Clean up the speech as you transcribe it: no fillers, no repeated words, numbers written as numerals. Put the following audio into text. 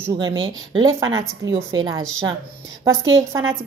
Renmen lè fanatik li yo fè lajan. Paske fanatik.